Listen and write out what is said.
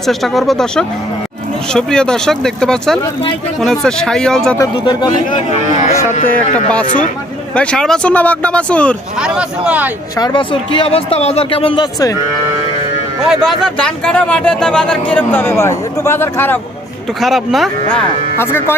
চেষ্টা করব দর্শক। সুপ্রিয় দর্শক, দেখতে পাচ্ছেন মনে হচ্ছে সাইওয়াল জাতের দুধের গাভী, সাথে একটা বাছুর। ভাই, ষাঁড় বাছুর না বকনা বাছুর? ষাঁড় বাছুর। কি অবস্থা, বাজার কেমন যাচ্ছে? ভাই বাজার ধান কাটা মাঠে, তা বাজার কিরম যাবে ভাই? একটু বাজার খারাপ। একটু খারাপ না? হ্যাঁ। আজকে।